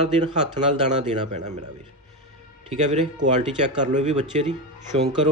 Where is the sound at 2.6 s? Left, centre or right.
Centre.